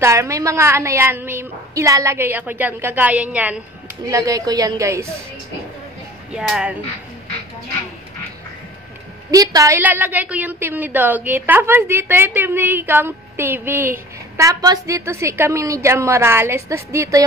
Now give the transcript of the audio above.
Star, may mga ano yan, may ilalagay ako dyan, kagaya niyan. Ilagay ko yan, guys. Yan. Dito, ilalagay ko yung team ni Doggy. Tapos dito yung team ni Cong TV. Tapos dito si kami ni Jam Morales. Tapos dito yung